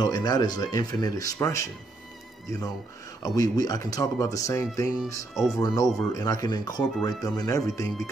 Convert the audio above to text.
And that is an infinite expression. You know, I can talk about the same things over and over, and I can incorporate them in everything.